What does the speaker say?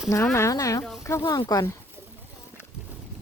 หนาวหนาวหนาวเข้าห้องก่อน